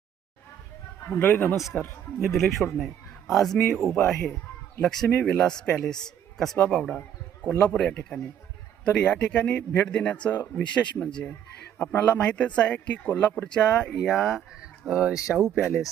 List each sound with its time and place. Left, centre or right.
1.2 s a man's voice: left
2.1 s a man's voice: centre
13.9 s speech: centre
14.6 s a sound: centre